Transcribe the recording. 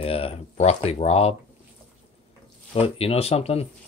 Broccoli rabe. But you know something?